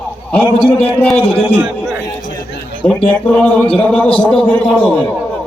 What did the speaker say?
હવે પછીનું ટ્રેક્ટર આવે છે, જલ્દી ભાઈ. ટ્રેક્ટર વાળા થોડી ઝડપ રાખો, સડક ગોળ કાઢો હવે.